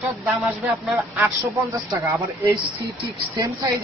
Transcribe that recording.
দাম আসবে আপনার 850 টাকা। আবার এই ঠিক সেম সাইজ।